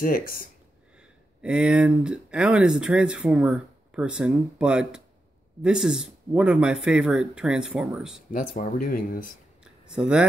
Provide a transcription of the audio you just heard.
6. And Alan is a Transformer person, but this is one of my favorite Transformers. That's why we're doing this. So that